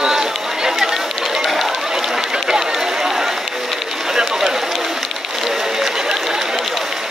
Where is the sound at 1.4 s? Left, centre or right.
Centre.